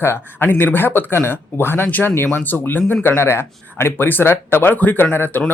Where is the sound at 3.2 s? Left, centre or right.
Left.